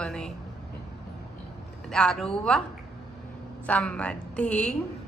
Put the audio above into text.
Aruba, San Martín.